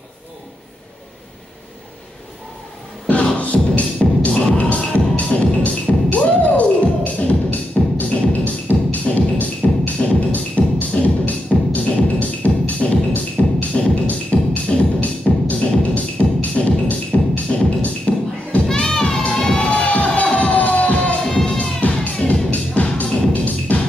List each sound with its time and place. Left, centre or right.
3.1 s music: left
17.6 s music: left
18.7 s music: centre
19.5 s music: left